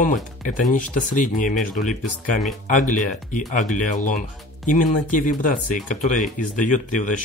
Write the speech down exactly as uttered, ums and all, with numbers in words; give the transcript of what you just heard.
Комет – это нечто среднее между лепестками Аглия и Аглия Лонг. Именно те вибрации, которые издает превращение.